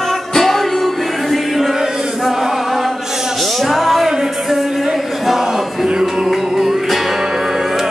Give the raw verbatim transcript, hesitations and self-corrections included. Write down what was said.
Ko ljubiti ne zna, šaj nek se ne pljuje.